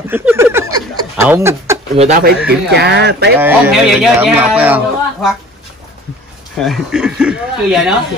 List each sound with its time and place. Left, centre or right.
0.1 s speech: centre
2.0 s a man's voice: right
2.7 s speech: right
3.3 s a man's voice: centre
6.6 s a man's voice: centre